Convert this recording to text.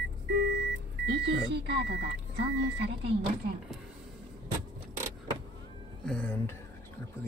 ETC カードが挿入されていません。 And just gonna put